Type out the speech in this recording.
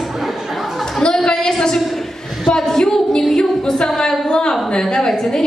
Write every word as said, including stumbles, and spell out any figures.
Ну и, конечно же, подъюбник, юбку, самое главное. Давайте ныряем.